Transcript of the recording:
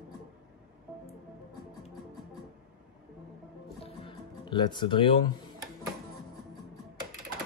Letzte Drehung.